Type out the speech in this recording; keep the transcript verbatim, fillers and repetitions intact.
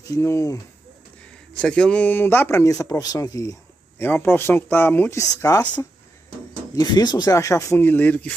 Que não... Isso aqui não, não dá pra mim, essa profissão aqui. É uma profissão que tá muito escassa. Difícil você achar funileiro que